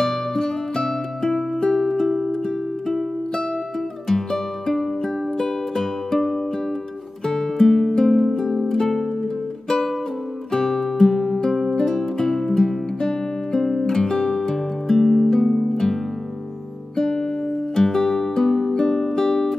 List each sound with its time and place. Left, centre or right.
0.0 s music: centre
4.1 s music: centre
16.9 s music: centre
17.7 s music: centre